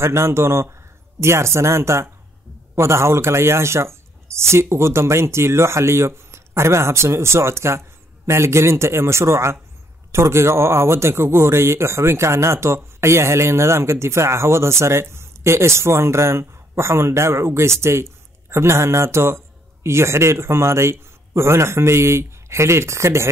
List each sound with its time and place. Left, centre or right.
0.0 s speech: right